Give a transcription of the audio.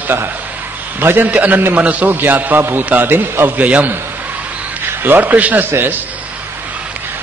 Bhajante ananya manaso gyatva bhutadim avyayam. Lord Krishna says,